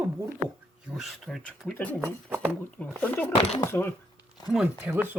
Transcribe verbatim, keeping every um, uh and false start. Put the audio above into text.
모르고 이것이 도대체 보이다 좀 던져버려 이것을. 그러면 되겠어.